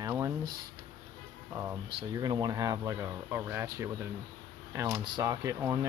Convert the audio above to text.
Allens. So you're going to want to have like a ratchet with an Allen socket on